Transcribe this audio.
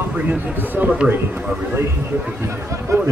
Comprehensive celebration of our relationship with the extraordinary.